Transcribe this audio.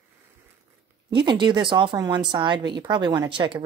You can do this all from one side, but you probably want to check